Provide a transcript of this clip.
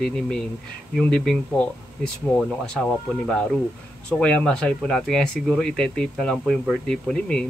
Ni Maine, yung libing po mismo nung asawa po ni Maru. So kaya masabi po natin, kaya siguro ite-tape na lang po yung birthday po ni Maine.